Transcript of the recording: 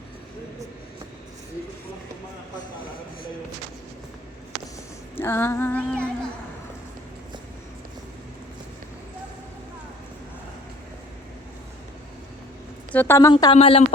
Ikot ko lang itong mga cart para alam nila yung Ah. So tamang-tama lang.